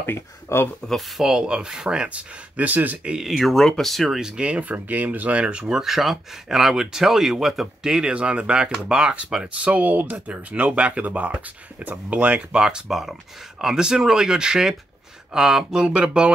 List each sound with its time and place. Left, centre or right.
0.0 s speech: left
0.8 s speech: centre
3.3 s speech: centre
4.2 s speech: centre